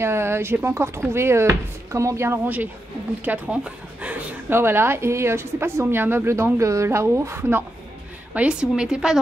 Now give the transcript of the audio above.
J'ai pas encore trouvé comment bien le ranger au bout de 4 ans. Donc, voilà, et je sais pas s'ils ont mis un meuble d'angle là-haut. Non. Vous voyez, si vous mettez pas